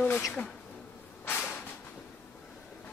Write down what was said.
Елочка.